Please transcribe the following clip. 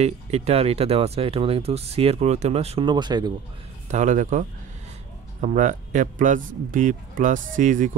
এটা আর এটা দেওয়া আছে, এটার মধ্যে কিন্তু সি এর পরিবর্তে আমরা শূন্য বসাই দেবো। তাহলে দেখো, আমরা a plus b plus c is.